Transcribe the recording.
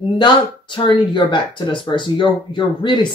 Not turning your back to this person. You're really